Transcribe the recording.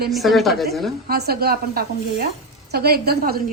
सगळं टाकायचं ना? हा, सगळं आपण टाकून घेऊया. सगळं एकदाच भाजून घेऊया.